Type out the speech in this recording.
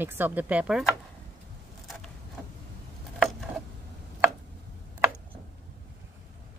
Mix up the pepper.